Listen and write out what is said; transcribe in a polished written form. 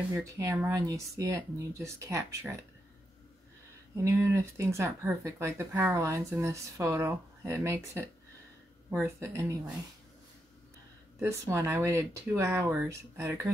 Of your camera and you see it and you just capture it. And even if things aren't perfect, like the power lines in this photo, it makes it worth it anyway. This one, I waited 2 hours at a